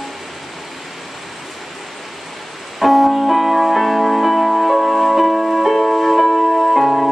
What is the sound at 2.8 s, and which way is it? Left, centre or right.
Music, centre.